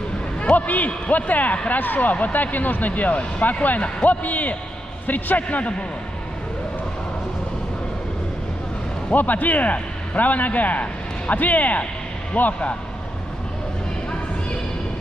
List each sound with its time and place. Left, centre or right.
0.4 s a man's voice: left
9.1 s a man's voice: left